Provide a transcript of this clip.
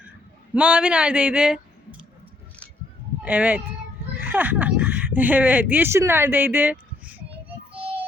Mavi neredeydi? Evet. Evet. Yeşil neredeydi?